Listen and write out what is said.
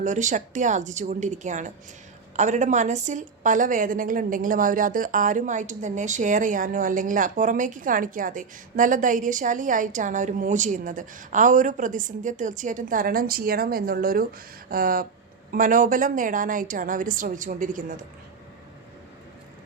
ഒരു ശക്തി ആർജിച്ചു കൊണ്ടിരിക്കുകയാണ്. അവരുടെ മനസ്സിൽ പല വേദനകളുണ്ടെങ്കിലും അവരത് ആരുമായിട്ടും തന്നെ ഷെയർ ചെയ്യാനോ അല്ലെങ്കിൽ പുറമേക്ക് കാണിക്കാതെ നല്ല ധൈര്യശാലിയായിട്ടാണ് അവർ മൂവ് ചെയ്യുന്നത്. ആ ഒരു പ്രതിസന്ധിയെ തീർച്ചയായിട്ടും തരണം ചെയ്യണം എന്നുള്ളൊരു മനോബലം നേടാനായിട്ടാണ് അവർ ശ്രമിച്ചുകൊണ്ടിരിക്കുന്നത്.